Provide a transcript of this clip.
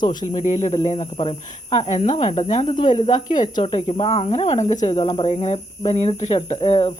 Social മീഡിയയിൽ ഇടല്ലേ എന്നൊക്കെ പറയും. ആ എന്നാൽ വേണ്ട, ഞാനിത് വലുതാക്കി വെച്ചോട്ടെ വയ്ക്കുമ്പോൾ ആ അങ്ങനെ വേണമെങ്കിൽ ചെയ്തോളാം പറയും. ഇങ്ങനെ ബനിയനിട്ട് ഷർട്ട്.